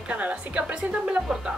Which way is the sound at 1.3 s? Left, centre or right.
Centre.